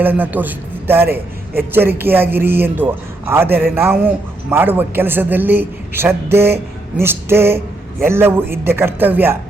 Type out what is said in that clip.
ತೋರಿಸುತ್ತಿದ್ದಾರೆ, ಎಚ್ಚರಿಕೆಯಾಗಿರಿ ಎಂದು. ಆದರೆ ನಾವು ಮಾಡುವ ಕೆಲಸದಲ್ಲಿ ಶ್ರದ್ಧೆ, ನಿಷ್ಠೆ ಎಲ್ಲವೂ ಇದ್ದ ಕರ್ತವ್ಯ.